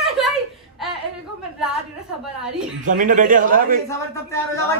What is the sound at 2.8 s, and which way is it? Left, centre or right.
A man's voice, centre.